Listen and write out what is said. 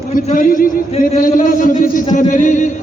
Kütlelik deregülasyon sistemleri.